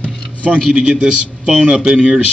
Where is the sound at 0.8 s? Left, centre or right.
Right.